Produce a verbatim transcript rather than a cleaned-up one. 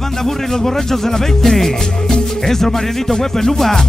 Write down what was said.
Banda Burri, los borrachos de la veinte. Eso, Marianito Huepe Luba.